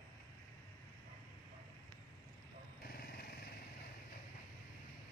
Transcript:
(no speech)